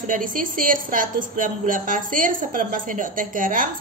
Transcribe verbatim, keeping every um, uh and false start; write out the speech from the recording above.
Sudah disisir, seratus gram gula pasir, seperempat sendok teh garam,